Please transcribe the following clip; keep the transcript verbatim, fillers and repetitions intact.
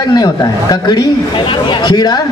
नहीं होता है, ककड़ी, खीरा।